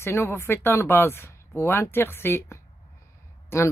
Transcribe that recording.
Sinon, vous faites un base ou un tercé. Un.